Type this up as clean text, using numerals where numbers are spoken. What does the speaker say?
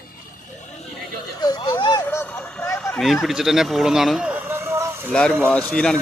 മീൻ പിടിച്ചിട്ട് തന്നെ പോകുന്നതാണ്. എല്ലാവരും വാശിയിലാണ്.